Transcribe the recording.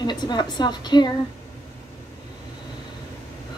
And it's about self-care.